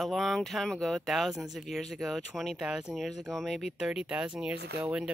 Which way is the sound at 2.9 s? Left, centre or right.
Centre.